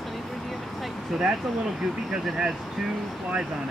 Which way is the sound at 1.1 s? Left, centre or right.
Centre.